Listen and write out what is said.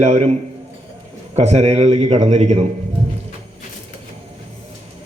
എല്ലാവരും കസേരകളിലേക്ക് കടന്നിരിക്കണം.